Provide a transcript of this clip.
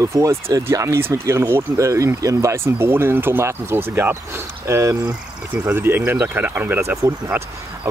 Bevor es die Amis mit ihren weißen Bohnen in Tomatensauce gab, beziehungsweise die Engländer, keine Ahnung, wer das erfunden hat. Aber